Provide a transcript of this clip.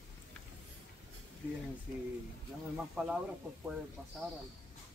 Bien, si ya no hay más palabras, pues puede pasar al.